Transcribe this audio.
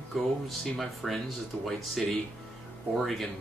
Go see my friends at the White City, Oregon.